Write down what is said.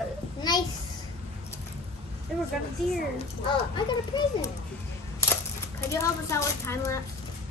Nice. And we got a deer. Oh, I got a present. Could you help us out with time lapse?